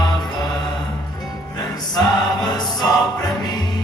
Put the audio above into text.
Dançava só para mim.